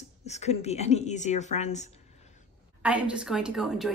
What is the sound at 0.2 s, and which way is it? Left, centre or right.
A woman's voice, centre.